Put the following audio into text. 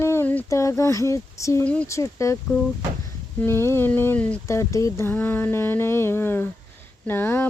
నింతగా హెచ్చించుటకు నేనెంతటి దాననయా. నా.